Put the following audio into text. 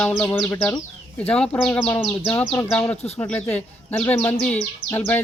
గ్రామంలో మొదలుపెట్టారు. జమలాపురంగా మనం జమలాపురం గ్రామంలో చూసుకున్నట్లయితే 40 మంది 45